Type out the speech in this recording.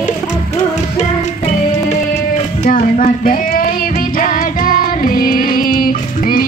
Aku cantik seperti bidadari.